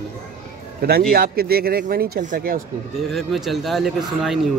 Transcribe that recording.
प्रधान जी, आपके देख रेख में नहीं चलता क्या उसको? देख रेख में चलता है, लेकिन सुनाई नहीं।